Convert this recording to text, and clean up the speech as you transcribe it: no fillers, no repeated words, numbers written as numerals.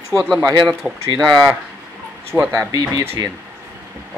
Chhuat lamah hian a thawk thin a, chhuatah BB thin.